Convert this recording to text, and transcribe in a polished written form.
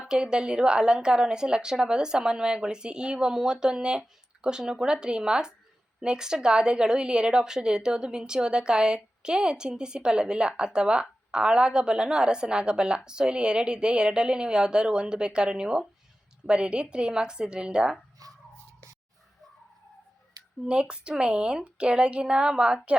ವಾಕ್ಯದಲ್ಲಿರುವ ಅಲಂಕಾರವನ್ನು ಲಕ್ಷಣ ಬರೆದು ಸಮನ್ವಯಗೊಳಿಸಿ. ಈ 31ನೇ ಕ್ವಶನು ಕೂಡ 3 ಮಾರ್ಕ್ಸ್. ನೆಕ್ಸ್ಟ್ ಗಾದೆಗಳು. ಇಲ್ಲಿ ಎರಡು ಆಪ್ಷನ್ ಇರುತ್ತೆ. ಒಂದು ಮಿಂಚಿ ಹೋದ ಕಾಯಕ್ಕೆ ಚಿಂತಿಸಿ ಫಲವಿಲ್ಲ ಅಥವಾ ಹಾಳಾಗಬಲ್ಲನು ಅರಸನಾಗಬಲ್ಲ. ಸೊ ಇಲ್ಲಿ ಎರಡಿದೆ, ಎರಡರಲ್ಲಿ ನೀವು ಯಾವ್ದಾದ್ರು ಒಂದು ಬೇಕಾದ್ರೂ ನೀವು ಬರೀರಿ. 3 ಮಾರ್ಕ್ಸ್ ಇದರಿಂದ. ನೆಕ್ಸ್ಟ್ ಮೇನ್ ಕೆಳಗಿನ ವಾಕ್ಯ.